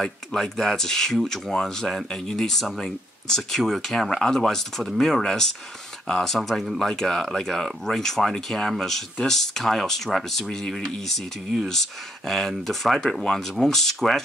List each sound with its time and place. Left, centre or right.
0.0 s speech: centre